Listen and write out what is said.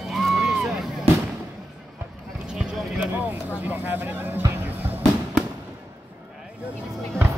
What do you say? I have to change you when we get home because we don't have anything to change you. Okay?